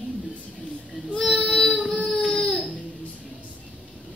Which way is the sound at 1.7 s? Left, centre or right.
Left.